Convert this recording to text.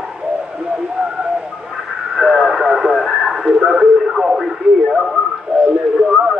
C'est un peu plus compliqué, hein. Mais comment